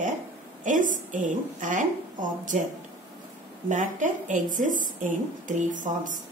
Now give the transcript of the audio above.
Is in an object. Matter exists in three forms.